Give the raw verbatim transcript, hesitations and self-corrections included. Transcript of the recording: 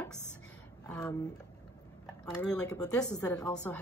Um, what I really like about this is that it also